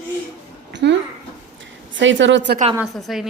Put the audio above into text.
सईचं रोजचं काम असतं. सईने.